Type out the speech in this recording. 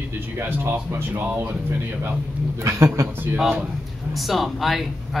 Did you guys talk much at all, and if any, about their 41CL? Some. I